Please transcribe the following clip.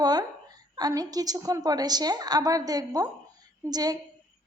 পর আমি কিছুক্ষণ পর এসে আবার দেখব যে।